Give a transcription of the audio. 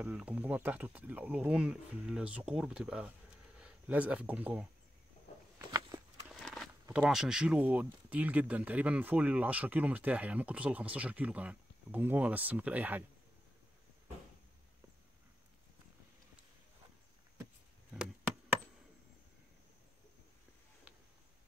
الجمجمة بتاعته، القرون في الذكور بتبقى لازقه في الجمجمة. وطبعا عشان يشيله تقيل جدا، تقريبا فوق ال 10 كيلو مرتاح، يعني ممكن توصل ل 15 كيلو كمان الجمجمة بس من غير اي حاجة. يعني.